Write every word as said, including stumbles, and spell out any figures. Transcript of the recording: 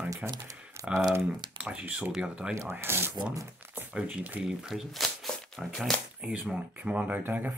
Okay, um, as you saw the other day, I had one O G P U Prism. Okay, here's my commando dagger.